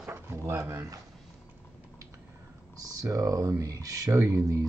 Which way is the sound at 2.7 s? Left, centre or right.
Right.